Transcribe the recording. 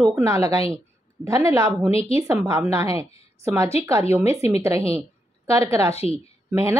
रोक ना लगाएं। धन लाभ होने की संभावना है। सामाजिक कार्यों में सीमित रहें। कर्क राशि, मेहनत।